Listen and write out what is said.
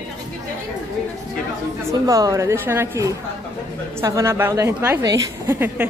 Simbora, deixando aqui Savana Bar, onde a gente mais vem.